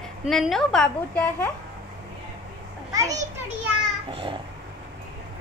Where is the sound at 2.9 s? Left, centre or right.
Centre.